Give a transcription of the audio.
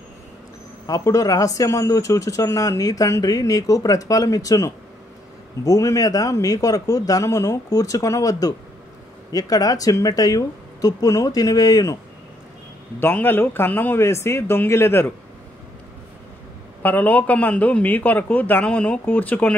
అప్పుడు రహస్యమందు చూచుచున్న నీ తండ్రి నీకు ప్రతిఫలమిచ్చును. భూమి మీద మీ కొరకు ధనమును కూర్చుకొనవద్దు. ఇక్కడ చిమ్మెటయు తుప్పును తినివేయును, దొంగలు కన్నము వేసి దొంగిలెదరు. పరలోకమందు మీ కొరకు ధనమును కూర్చుకొని.